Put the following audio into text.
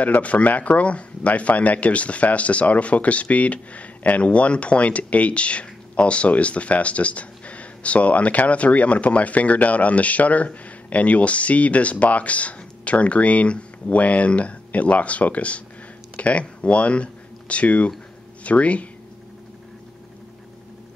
Set it up for macro. I find that gives the fastest autofocus speed, and 1.H also is the fastest. So on the count of three, I'm going to put my finger down on the shutter, and you will see this box turn green when it locks focus. Okay, 1, 2, 3.